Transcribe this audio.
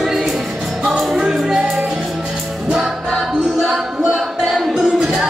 Oh Rudy, wap ba blue wap wap bam boom.